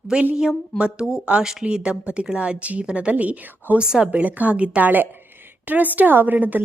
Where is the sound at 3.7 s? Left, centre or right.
Centre.